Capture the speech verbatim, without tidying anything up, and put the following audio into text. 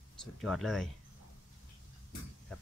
สุดยอดเลย ครับ